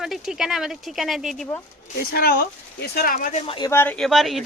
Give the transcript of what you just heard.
আমাদের ঠিকানা দিয়ে দিব। এছাড়া আমাদের এবার ঈদ।